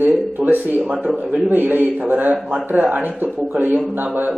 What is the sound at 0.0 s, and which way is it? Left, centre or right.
Speech, right.